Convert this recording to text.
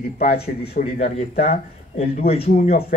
Di pace e di solidarietà, e il 2 giugno.